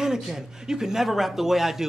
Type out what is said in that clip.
Anakin, you can never rap the way I do.